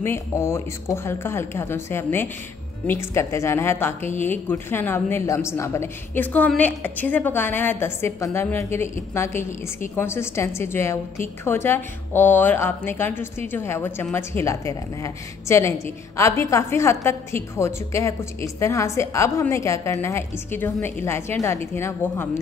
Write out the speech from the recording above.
में और इसको हल्का हल्के हाथों से हमने मिक्स करते जाना है ताकि ये गुठलियाँ ना बने, लम्स ना बने। इसको हमने अच्छे से पकाना है 10 से 15 मिनट के लिए, इतना कि इसकी कंसिस्टेंसी जो है वो ठीक हो जाए और आपने कंटिन्यूसली जो है वो चम्मच हिलाते रहना है। चलें जी, अब ये काफ़ी हद तक ठीक हो चुका है कुछ इस तरह से। अब हमने क्या करना है, इसकी जो हमने इलायचियाँ डाली थी ना वो हमने।